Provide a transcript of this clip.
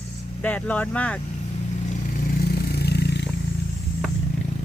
แดดร้อนมาก